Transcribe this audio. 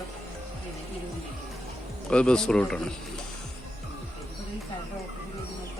അത് ബസ് റൂട്ടാണ്.